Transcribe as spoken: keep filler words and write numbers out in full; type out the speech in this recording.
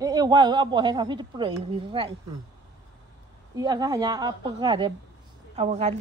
เอว่าเอาบ่ให้ทำพี่เปรยวิไร อีอากาญาปะกะเด อวกา